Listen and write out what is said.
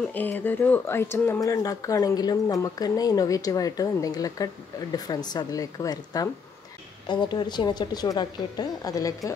ഏതൊരു ഐറ്റം നമ്മൾ ഉണ്ടാക്കുകയാണെങ്കിലും നമുക്ക് തന്നെ ഇന്നോവേറ്റീവായിട്ട് എന്തെങ്കിലുമൊക്കെ ഡിഫറൻസ് അതിലേക്ക് വരുത്താം. എന്നിട്ട് ഒരു ചീനച്ചട്ടി ചൂടാക്കിയിട്ട് അതിലേക്ക്